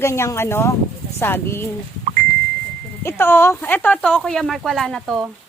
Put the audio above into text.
Ganyang ano, saging. Ito oh, ito to, Kuya Mark, wala na to.